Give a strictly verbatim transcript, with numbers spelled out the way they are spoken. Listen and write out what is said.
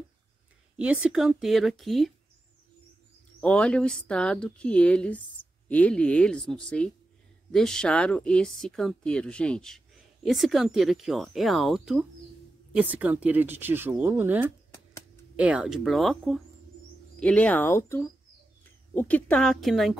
E esse canteiro aqui, olha o estado que eles, ele, eles, não sei, deixaram esse canteiro, gente. Esse canteiro aqui, ó, é alto. Esse canteiro é de tijolo, né? É de bloco. Ele é alto. O que tá aqui na